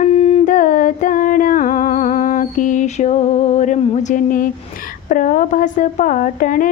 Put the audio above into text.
Nand તણા Kishore, મુજને Prabhas Patan.